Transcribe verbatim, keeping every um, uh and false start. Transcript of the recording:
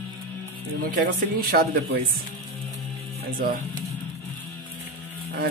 Eu não quero ser linchado depois. Mas ó.